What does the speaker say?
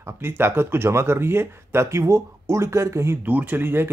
अपनी ताकत को जमा कर रही है ताकि वो उड़कर कहीं दूर चली जाए।